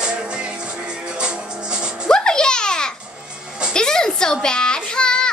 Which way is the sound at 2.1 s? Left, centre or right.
Centre.